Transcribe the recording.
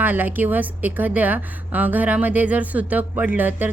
आला किंवा एखाद्या घरामध्ये जर सुतक पडलं तर.